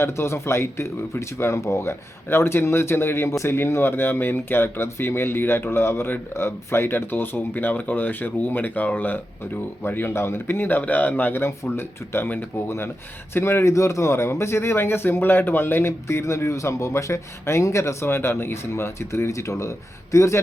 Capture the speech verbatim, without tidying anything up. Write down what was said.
അടുത്ത ദിവസം ഫ്ലൈറ്റ് പിടിച്ച് വേണം പോകാൻ. അവിടെ ചെന്ന് ചെന്ന് കഴിയുമ്പോൾ സെലീൻ എന്ന് പറഞ്ഞ മെയിൻ ക്യാരക്ടർ, അത് ഫീമെയിൽ ലീഡായിട്ടുള്ള അവരുടെ ഫ്ലൈറ്റ് അടുത്ത ദിവസവും പിന്നെ അവർക്ക് അവിടെ പക്ഷേ റൂം എടുക്കാനുള്ള ഒരു വഴി ഉണ്ടാവുന്നുണ്ട്. പിന്നീട് അവർ ആ നഗരം ഫുള്ള് ചുറ്റാൻ വേണ്ടി പോകുന്നതാണ് സിനിമയുടെ ഒരു ഇതിവൃത്തം എന്ന് പറയുമ്പോൾ. അപ്പോൾ ചെറിയ ഭയങ്കര സിമ്പിളായിട്ട് വൺ ലൈനിൽ തീരുന്നൊരു സംഭവം, പക്ഷേ ഭയങ്കര രസമായിട്ടാണ് ഈ സിനിമ ചിത്രീകരിച്ചിട്ടുള്ളത്. തീർച്ചയായിട്ടും.